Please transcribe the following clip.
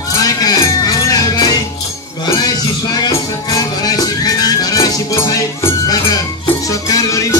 आएका पाहुनाहरूलाई घरायसी स्वागत सत्कार, घरायसी खाना, घरायसी बसाइबाट सत्कार गरिन्छ।